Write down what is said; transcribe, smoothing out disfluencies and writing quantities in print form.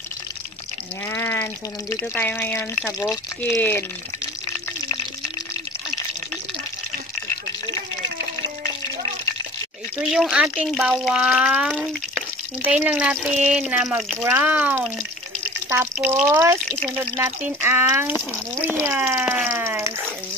Ayan. So, nandito tayo ngayon sa bukid. Ito yung ating bawang. Hintayin lang natin na mag-brown. Tapos, isunod natin ang sibuyas.